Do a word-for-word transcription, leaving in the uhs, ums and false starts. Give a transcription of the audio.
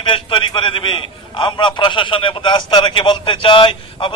পরিবেশ তৈরি করে দিবে। আমরা প্রশাসনের প্রতি আস্থা রেখে বলতে চাই।